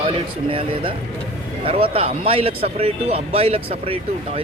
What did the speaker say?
Toilets ఉన్నాయా లేదా, తర్వాత అమ్మాయిలకు సపరేటు, అబ్బాయిలకు సపరేటు.